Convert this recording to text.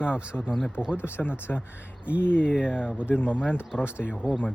Все одно не погодився на це, і в один момент просто його.